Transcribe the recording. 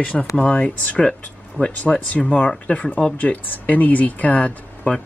Of my script, which lets you mark different objects in EzCad by